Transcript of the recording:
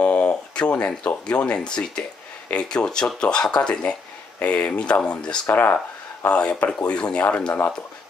享年と行年について、今日ちょっと墓でね、見たもんですから、あ、やっぱりこういうふうにあるんだなと。